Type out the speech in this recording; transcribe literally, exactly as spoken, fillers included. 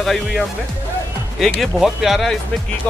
लगाई हुई है हमने। एक ये बहुत प्यारा है, इसमें की का।